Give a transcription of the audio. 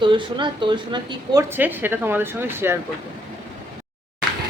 তোষনা কি করছে সেটা তোমাদের সঙ্গে শেয়ার করবো।